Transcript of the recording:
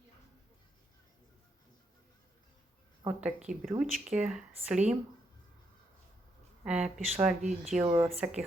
От такі брючки, слім. Пішла в відділ всяких.